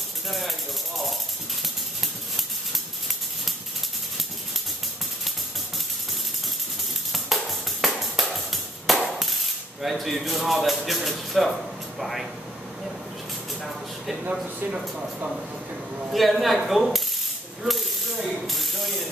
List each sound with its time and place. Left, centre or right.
0.3 s music: centre
1.6 s a sound: centre
7.1 s music: centre
9.2 s a sound: centre
10.9 s speech: centre
14.4 s speech: right
16.1 s speech: centre
17.6 s ratchet: centre